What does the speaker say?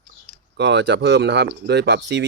ก็จะเพิ่มนะครับ โดยปรับ CV.